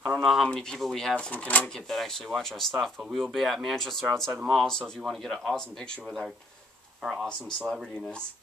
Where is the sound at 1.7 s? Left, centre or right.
Centre.